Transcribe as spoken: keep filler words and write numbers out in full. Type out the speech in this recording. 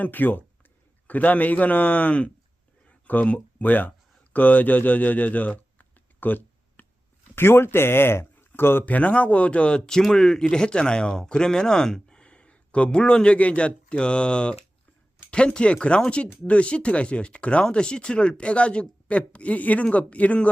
비옷. 그 다음에 이거는 그 뭐- 뭐야 그 저 저 저 저 저 그 비 올 때 그 배낭하고 저 짐을 이렇게 했잖아요. 그러면은 그 물론 여기 이제 어 텐트에 그라운드 시트가 있어요. 그라운드 시트를 빼가지고 빼 이- 이런 거 이런 거.